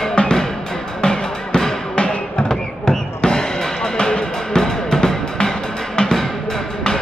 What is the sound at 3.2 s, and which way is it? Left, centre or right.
Music, left.